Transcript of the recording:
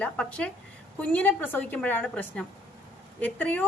പക്ഷേ കുഞ്ഞിനെ പ്രസവിക്കുമ്പോഴാണ് പ്രശ്നം. എത്രയോ